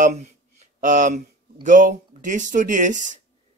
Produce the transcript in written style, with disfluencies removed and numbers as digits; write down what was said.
Go this to this.